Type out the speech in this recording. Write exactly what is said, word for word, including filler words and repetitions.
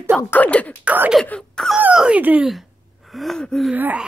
Good, good, good.